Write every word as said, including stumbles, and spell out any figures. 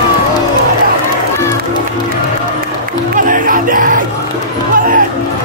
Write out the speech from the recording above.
Well in, Andy! Well in!